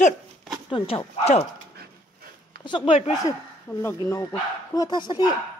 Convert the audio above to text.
Doon, doon, ciao, ciao. Pasok, bird, where's it? Ano, Ginoo ko. Kuha ta, sali.